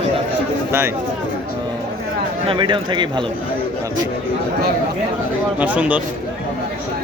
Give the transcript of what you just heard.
তাই? না, মিডিয়াম থেকেই ভালো আর কি। না, সুন্দর।